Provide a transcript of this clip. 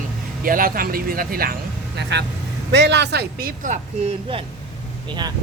เดี๋ยวเราทำรีวิวกันทีหลังนะครับ เวลาใส่ปี๊บกลับคืนเพื่อน นี่ฮะ